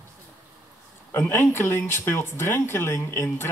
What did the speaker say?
Een enkeling speelt drenkeling in.